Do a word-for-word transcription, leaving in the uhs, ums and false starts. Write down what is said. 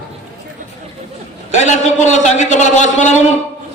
कैलास पोराला सांगितलं मला बॉस म्हणा म्हणून.